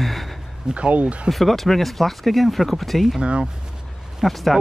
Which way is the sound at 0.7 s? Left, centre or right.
Right.